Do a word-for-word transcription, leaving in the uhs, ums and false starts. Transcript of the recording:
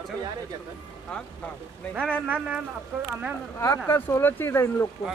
Ma'am ma'am ma'am ma'am आपका ma'am आपका solo चाहिए था इन लोग को।